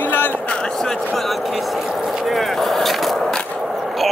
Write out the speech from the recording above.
You landed that, I swear to God, I'd kiss you. Yeah.